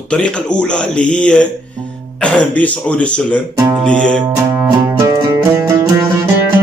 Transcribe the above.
الطريقة الأولى اللي هي بصعود السلم، اللي هي.